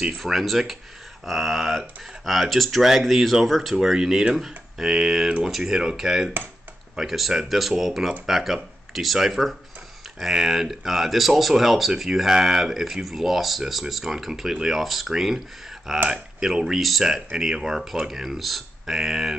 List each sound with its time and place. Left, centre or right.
0.2 s speech: centre